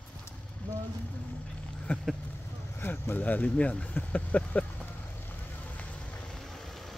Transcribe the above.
Malalim yan.